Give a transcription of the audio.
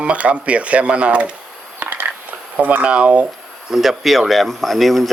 มะขามเปียกแทนมะนาว เพราะมะนาวมันจะเปรี้ยวแหลม อันนี้มันจะ